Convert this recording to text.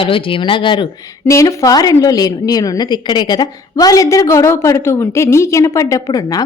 Hello జీవన గారు, నేను ఫారెన్లో లేను, నేనున్నది ఇక్కడే కదా. వాళ్ళిద్దరు గొడవ పడుతూ ఉంటే నీకు వినపడ్డప్పుడు నా